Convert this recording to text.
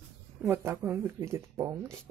Вот так он выглядит полностью.